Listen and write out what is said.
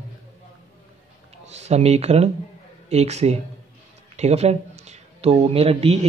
समीकरण 1 से, ठीक है फ्रेंड। तो मेरा DA।